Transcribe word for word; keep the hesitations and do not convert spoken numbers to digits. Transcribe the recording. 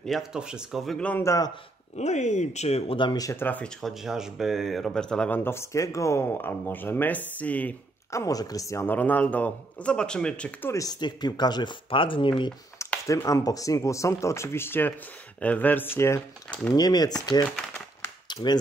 Jak to wszystko wygląda. No i czy uda mi się trafić chociażby Roberta Lewandowskiego, a może Messi, a może Cristiano Ronaldo. Zobaczymy, czy któryś z tych piłkarzy wpadnie mi w tym unboxingu. Są to oczywiście wersje niemieckie, więc